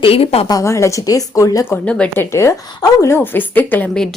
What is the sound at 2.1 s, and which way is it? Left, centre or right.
A woman's voice, left.